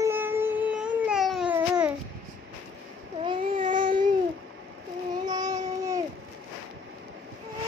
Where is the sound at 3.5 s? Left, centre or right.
Right.